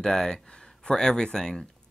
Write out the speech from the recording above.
Day for everything.